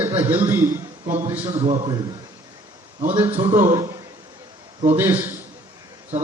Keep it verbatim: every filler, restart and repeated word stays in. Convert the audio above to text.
একটা healthy competition হওয়া প্রয়োজন। আমাদের ছোট প্রদেশ।